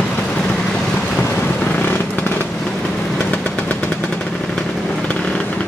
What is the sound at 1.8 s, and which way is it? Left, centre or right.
Fireworks, left.